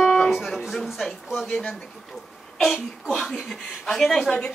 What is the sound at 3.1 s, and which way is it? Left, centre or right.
Speech, centre.